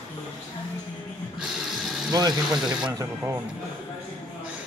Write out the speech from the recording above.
Dos de 50 si pueden ser, por favor.